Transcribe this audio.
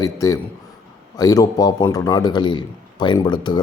ஐரோப்பா போன்ற நாடுகளில் பயன்படுத்துகிறார்.